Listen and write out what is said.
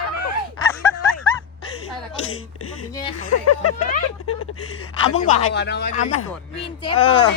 ใช่แล้วก็มีแง่เขาได้ อ่ะมึงบอกให้อ่ะมัน วินเจ๊ เออ